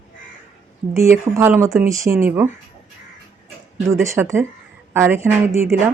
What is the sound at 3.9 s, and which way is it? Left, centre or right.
Speech, centre.